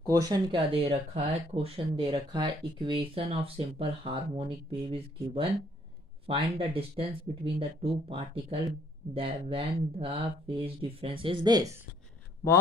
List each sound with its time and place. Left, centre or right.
0.0 s speech: centre